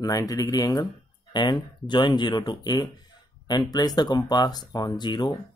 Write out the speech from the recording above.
90 degree angle and join 0 to A and place the compass on 0.